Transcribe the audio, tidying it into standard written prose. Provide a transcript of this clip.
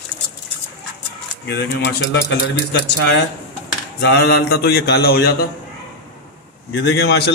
ये देखें माशाल्लाह कलर भी इसका अच्छा आया है, ज़्यादा डालता तो ये काला हो जाता। ये देखें माशाल्लाह।